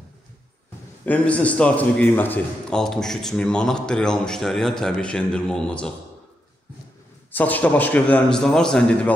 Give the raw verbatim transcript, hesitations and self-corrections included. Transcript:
Evimizin starter qiyməti altmış üç min manatdır. Real müştəriyə təbii ki, endirim olunacaq. Satışda başqa evlərimiz də var. Zəng edib.